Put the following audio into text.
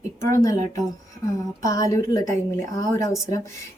ഇപ്പോഴൊന്നല്ല കേട്ടോ, പാലൂരുള്ള ടൈമിൽ ആ ഒരു അവസരം.